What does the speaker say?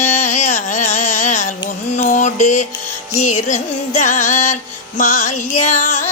உன்னோடு இருந்தால் மால்யா.